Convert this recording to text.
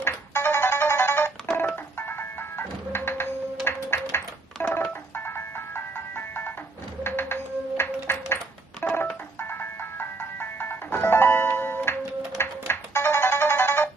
(no speech)